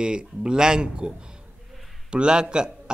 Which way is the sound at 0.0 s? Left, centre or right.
Right.